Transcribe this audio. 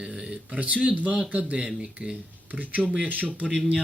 Працює два академіки. Причому, якщо порівняти.